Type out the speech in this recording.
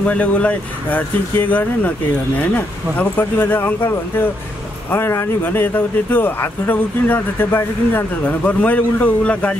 मैले उसलाई चाहिँ के गर्ने न के गर्ने होइन। अब कति बेला अङ्कल भन्थ्यो, नानी भने यताउति त्यो हातखुट्टा ऊ किन जान्छ, त्यो बाहिर किन जान्छ भने बरु मैले उल्टो उसलाई गाली।